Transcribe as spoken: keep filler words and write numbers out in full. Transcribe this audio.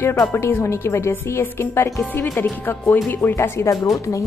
Properties होने की वजह से ये स्किन पर किसी भी तरीके का कोई भी उल्टा सीधा ग्रोथ नहीं।